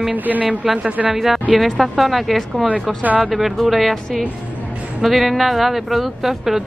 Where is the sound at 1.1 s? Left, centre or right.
Centre.